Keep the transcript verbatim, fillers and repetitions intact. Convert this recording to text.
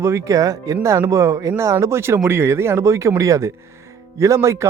அனுபவிக்க என்ன அனுபவ என்ன அனுபவிச்சிட முடியும்? எதையும் அனுபவிக்க முடியாது. இளமை.